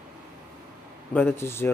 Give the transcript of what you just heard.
بعد تسجيل.